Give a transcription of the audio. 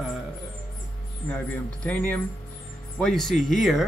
niobium titanium. What you see here